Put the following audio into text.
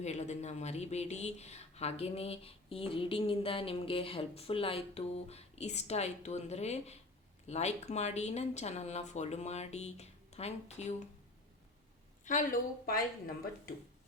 ಹೇಳೋದನ್ನು ಮರಿಬೇಡಿ. ಹಾಗೆಯೇ ಈ ರೀಡಿಂಗಿಂದ ನಿಮಗೆ ಹೆಲ್ಪ್ಫುಲ್ ಆಯಿತು, ಇಷ್ಟ ಆಯಿತು ಅಂದರೆ ಲೈಕ್ ಮಾಡಿ, ನನ್ನ ಚಾನಲ್ನ ಫಾಲೋ ಮಾಡಿ. Thank you. Hello, pile number 2.